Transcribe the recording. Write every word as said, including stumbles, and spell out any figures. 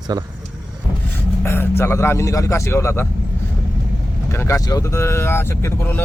चला चला तर आम्ही निघालो काशीगावला आता, कारण काशीगाव तर शक्यतो करून.